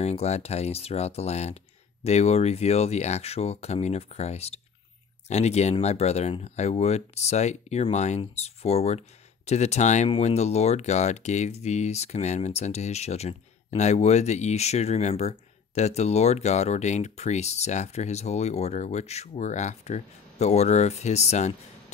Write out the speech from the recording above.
Glad tidings throughout the land. They will reveal the actual coming of Christ. And again, my brethren, I would cite your minds forward to the time when the Lord God gave these commandments unto his children. And I would that ye should remember that the Lord God ordained priests after his holy order, which were after the order of his Son,